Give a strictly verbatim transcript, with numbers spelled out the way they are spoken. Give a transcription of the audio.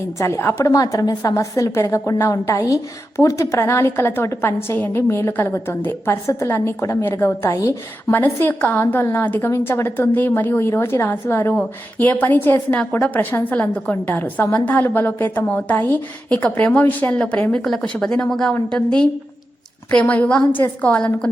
వహించాలి. అప్పుడు మాత్రమే సమస్యలు పెరగకుండా ఉంటాయి. పూర్తి ప్రణాళికలతోటి పనిచేయండి, మేలు కలుగుతుంది. పరిస్థితులన్నీ కూడా మెరుగవుతాయి. మనసు యొక్క ఆందోళన అధిగమించబడుతుంది. మరియు ఈ రోజు రాశివారు ఏ పని చేసినా కూడా ప్రశంసలు అందుకుంటారు. సంబంధాలు బలోపేతం అవుతాయి. ఇక ప్రేమ విషయంలో ప్రేమికులకు శుభదినముగా ఉంటుంది. ప్రేమ వివాహం చేసుకోవాలనుకున్న.